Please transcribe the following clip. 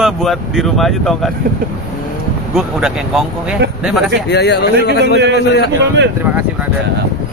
Buat di rumah aja tongkat. Gue udah kayak kongkong ya. Terima kasih. Iya, Bang Wil, makasih banyak Bang Wil ya. Terima kasih, brother.